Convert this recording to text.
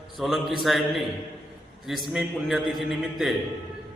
સોલંકી સાહેબની 30મી પુણ્યતિથિ નિમિત્તે.